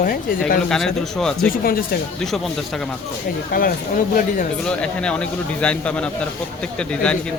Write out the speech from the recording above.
হ্যাঁ, এই যে এগুলো কানের দুল সহ আছে। 250 টাকা। 250 টাকা মাত্র। এই যে কালার আছে, অনেকগুলো ডিজাইন আছে। এগুলো এখানে অনেকগুলো ডিজাইন পাবেন আপনারা, প্রত্যেকটা ডিজাইন কিন্তু।